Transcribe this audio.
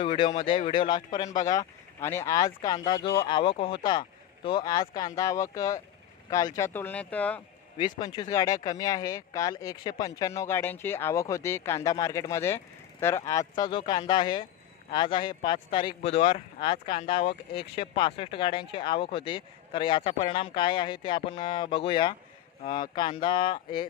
व्हिडिओमध्ये व्हिडिओ लास्टपर्यंत बघा. आणि आज कांदा जो आवक होता तो आज कांदा आवक कालच्या तुलनेत 20-25 गाड्या कमी आहे. काल 195 गाड्यांची आवक होती कांदा मार्केटमध्ये. तर आजचा जो कांदा आहे, आज आहे 5 तारीख बुधवार, आज कांदा आवक 165 गाड्यांची आवक होती. तर याचा परिणाम काय आहे ते आपण बघूया. कांदा.